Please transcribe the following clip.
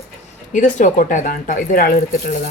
ഇത് stock out ആയതാണ് കേട്ടോ. ഇതൊരാൾ എടുത്തിട്ടുള്ളതാണ്.